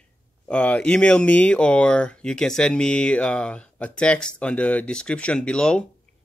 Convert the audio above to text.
Email me, or you can send me a text on the description below.